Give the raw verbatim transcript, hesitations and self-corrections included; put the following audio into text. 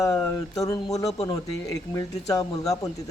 तरुण मुलं पण होते, एक मिलिटरीचा मुलगा पण तिथे.